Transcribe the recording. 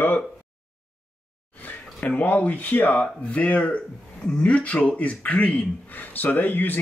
Go. And while we're here, their neutral is green. So they're using